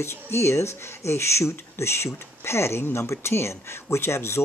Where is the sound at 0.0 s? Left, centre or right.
Left.